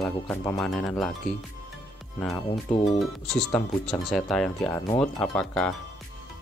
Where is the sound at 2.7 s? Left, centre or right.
Left.